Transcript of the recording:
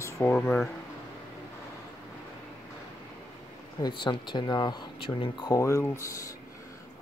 Transformer, its antenna tuning coils.